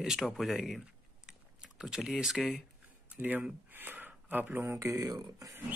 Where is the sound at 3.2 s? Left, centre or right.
Right.